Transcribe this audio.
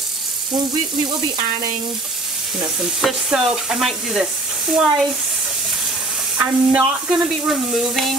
We will be adding, you know, some dish soap. I might do this twice. I'm not going to be removing